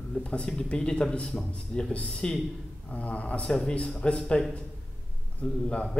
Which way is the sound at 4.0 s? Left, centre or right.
Left.